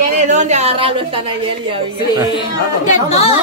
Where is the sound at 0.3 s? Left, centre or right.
Right.